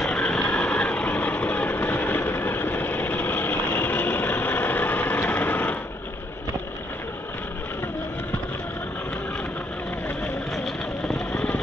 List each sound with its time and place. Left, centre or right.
0.0 s vehicle: centre; by 5.8 s left
11.3 s vehicle: left